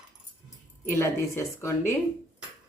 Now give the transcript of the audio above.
ఇలా తీసేసుకోండి.